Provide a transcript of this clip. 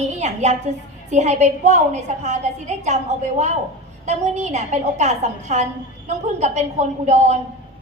อีหยังอยากจะสิให้ไปเว้าในสภาก็สิได้จำเอาไปเว้า แต่มื้อนี้น่ะเป็นโอกาสสำคัญ น้องผึ้งก็เป็นคนอุดร